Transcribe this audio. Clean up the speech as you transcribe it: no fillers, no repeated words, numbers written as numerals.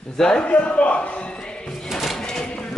Is that? The other box.